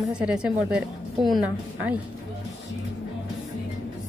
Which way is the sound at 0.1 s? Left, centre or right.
Centre.